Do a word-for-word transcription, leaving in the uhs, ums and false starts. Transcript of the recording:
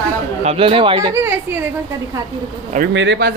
आपलं नाही वाईट है. भी वैसी है, देखो, इसका दिखाती हूँ, रुको. अभी मेरे पास.